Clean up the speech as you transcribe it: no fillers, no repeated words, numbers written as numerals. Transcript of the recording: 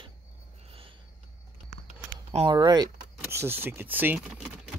Alright, so as you can see,